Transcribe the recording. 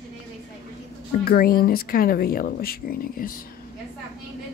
Or green. It's kind of a yellowish green, I guess.